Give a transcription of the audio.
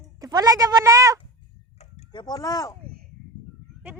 จะพ้นแล้วจะพ้นแล้ว จะพ้นแล้ว นิด